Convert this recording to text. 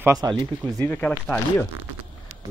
Faço a limpa, inclusive aquela que tá ali, ó.